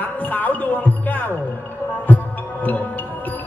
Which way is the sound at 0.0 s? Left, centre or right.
Left.